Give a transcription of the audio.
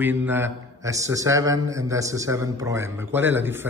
S7 and S7 Pro M. Qual è la differenza?